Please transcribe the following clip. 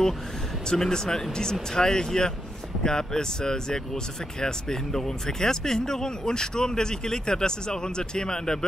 Zumindest mal in diesem Teil hier gab es sehr große Verkehrsbehinderung. Verkehrsbehinderung und Sturm, der sich gelegt hat, das ist auch unser Thema an der Börse.